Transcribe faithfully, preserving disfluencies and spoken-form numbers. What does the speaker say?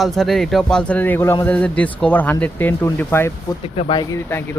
পালসারের, এটাও পালসারের। এগুলো আমাদের যে Discover hundred ten twenty five, প্রত্যেকটা বাইকেরই ট্যাঙ্কি।